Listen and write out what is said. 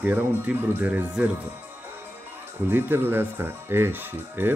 Era un timbru de rezervă. Cu literele astea E și